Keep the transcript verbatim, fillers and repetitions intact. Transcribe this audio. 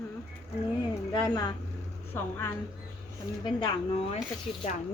อันนี้ได้มา สองอันแต่มันเป็นด่างน้อยสกิปด่าง